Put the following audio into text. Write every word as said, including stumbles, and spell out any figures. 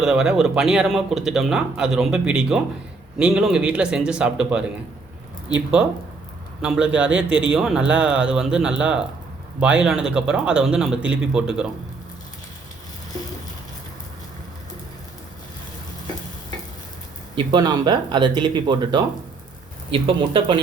வர ஒரு பணியாரமாக கொடுத்துட்டோம்னா அது ரொம்ப பிடிக்கும். நீங்களும் உங்கள் வீட்டில் செஞ்சு சாப்பிட்டு பாருங்கள். இப்போ நம்மளுக்கு அதே தெரியும், நல்லா அது வந்து நல்லா பாயில் ஆனதுக்கப்புறம் அதை வந்து நம்ம திருப்பி போட்டுக்கிறோம். இப்போ நாம் அதை திருப்பி போட்டுட்டோம். இப்போ முட்டை பணி.